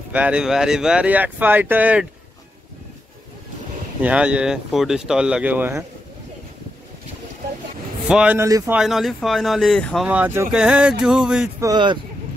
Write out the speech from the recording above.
Very very very excited. यहाँ ये food stall लगे हुए हैं। Finally finally finally हम आ चुके हैं जुहू बीच पर।